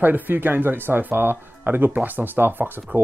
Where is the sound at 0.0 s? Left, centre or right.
Right.